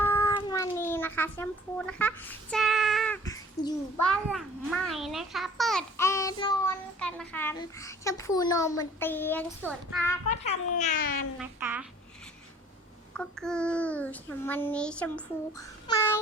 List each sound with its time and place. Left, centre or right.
0.0 s cat: centre
1.9 s child singing: centre
4.0 s a child's voice: centre
10.2 s a child's voice: left
11.3 s a child's voice: centre
13.1 s a child's voice: centre